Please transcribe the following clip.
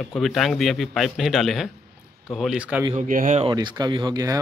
सबको भी टांग दिया, अभी पाइप नहीं डाले हैं, तो होल इसका भी हो गया है और इसका भी हो गया है।